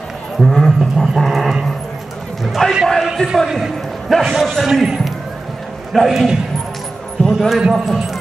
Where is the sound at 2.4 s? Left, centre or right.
Centre.